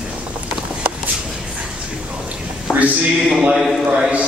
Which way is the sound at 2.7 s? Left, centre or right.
Left.